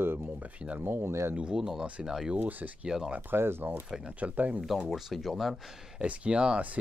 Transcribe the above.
Bon, ben finalement, on est à nouveau dans un scénario, c'est ce qu'il y a dans la presse, dans le Financial Times, dans le Wall Street Journal. Est-ce qu'il y a un